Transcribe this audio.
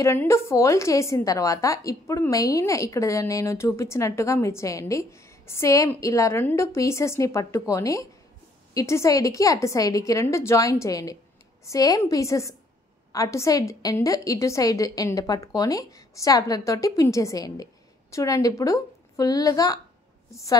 రెండు ఫోల్డ్ చేసిన తర్వాత ఇప్పుడు మెయిన్ ఇక్కడ నేను చూపించినట్టుగా మీరు చేయండి. సేమ్ ఇలా రెండు పీసెస్ని పట్టుకొని ఇటు సైడ్కి అటు సైడ్కి రెండు జాయిన్ చేయండి. సేమ్ పీసెస్ అటు సైడ్ ఎండ్ ఇటు సైడ్ ఎండ్ పట్టుకొని స్టాప్లర్ తోటి పిన్ చేసేయండి. చూడండి ఇప్పుడు ఫుల్గా.